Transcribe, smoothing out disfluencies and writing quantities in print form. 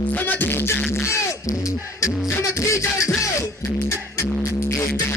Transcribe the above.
Sema DJ Pro. Sema DJ Pro.